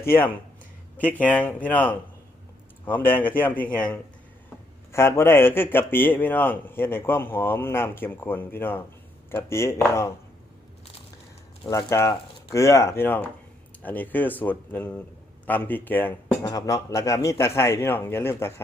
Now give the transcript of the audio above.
เทียมพริกแห้งพี่น้อง หอมแดงกระเทียมพริกแห้ง ขาดบ่ได้ก็คือกะปิพี่น้องเฮ็ดให้ความหอมน้ำเข้มข้นพี่น้องกะปิพี่น้อง แล้วก็เกลือพี่น้อง อันนี้คือสูตรมันตำพริกแกงนะครับเนาะแล้วก็มีตะไคร้พี่น้องอย่าลืมตะไคร้